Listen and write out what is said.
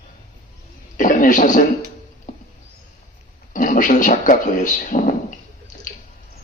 এখানে এসেছেন, আমার সাথে সাক্ষাৎ হয়েছে।